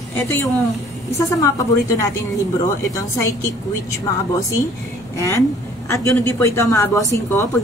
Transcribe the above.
Ito yung isa sa mga paborito natin libro, itong Psychic Witch, mga bossing. And at ganoon din po ito, mga bossing ko. Pag